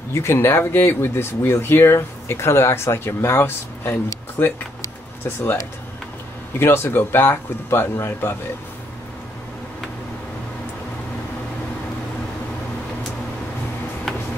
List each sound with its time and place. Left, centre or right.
0.1 s speech: left
4.4 s speech: left
6.6 s speech: left